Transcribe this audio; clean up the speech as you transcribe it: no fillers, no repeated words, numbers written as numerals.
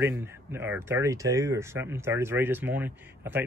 Or 32 or something, 33 this morning. I think.